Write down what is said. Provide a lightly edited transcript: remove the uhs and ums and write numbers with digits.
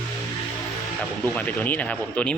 ครับผมลูกมันเป็นตัวนี้นะครับ ผมตัวนี้